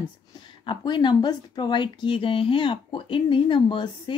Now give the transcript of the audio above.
आपको ये numbers provide किए गए हैं, आपको इन नंबर्स से।